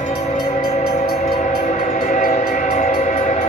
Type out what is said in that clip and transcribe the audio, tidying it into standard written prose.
(no speech)